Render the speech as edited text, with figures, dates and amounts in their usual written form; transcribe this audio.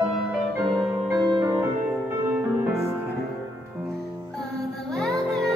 Oh, the weather.